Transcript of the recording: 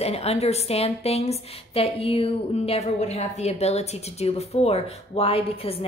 And understand things that you never would have the ability to do before. Why? Because